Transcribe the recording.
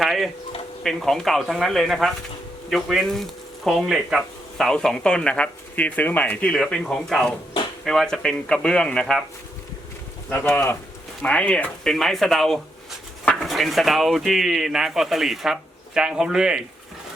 ช้เป็นของเก่าทั้งนั้นเลยนะครับ ยกเว้นโครงเหล็กกับเสาสองต้นนะครับ ที่ซื้อใหม่ที่เหลือเป็นของเก่า ไม่ว่าจะเป็นกระเบื้องนะครับ แล้วก็ไม้เนี่ยเป็นไม้สะเดา เป็นสะเดาที่นากอตลีดครับจ้างเขาเลื่อย